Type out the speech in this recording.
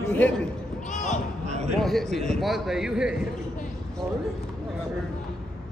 You hit me. The ball hit me. The ball that you hit hit me. Oh, really?